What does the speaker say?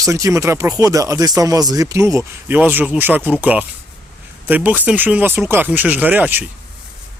Сантиметра проходить, а десь там вас гипнуло, і у вас вже глушак в руках. Та й Бог з тим, що він у вас в руках, він ще ж гарячий.